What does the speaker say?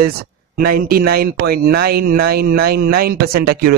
Is 99.9999% accuracy.